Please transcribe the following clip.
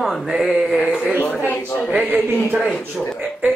E l'intreccio.